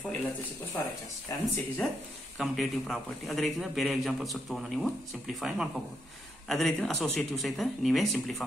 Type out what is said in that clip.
LHS equals RHS. Hence it is a commutative property. ಅದೇ ರೀತಿ ಬೇರೆ ಎಕ್ಸಾಂಪಲ್ಸ್ ತೊಗೊಂಡು ನೀವು ಸಿಂಪ್ಲಿಫೈ ಮಾಡ್ಕೋಬಹುದು. ಅದೇ ರೀತಿ ಅಸೋಸಿಯೇಟಿವ್ ಸಹಿತ ನೀವೇ ಸಿಂಪ್ಲಿಫೈ.